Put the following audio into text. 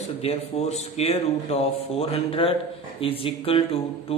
So therefore square root of 400 is equal to